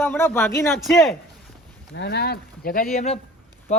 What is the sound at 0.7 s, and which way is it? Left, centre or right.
Speech, centre.